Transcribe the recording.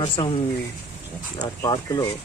నరసింహం గారి పార్కులో.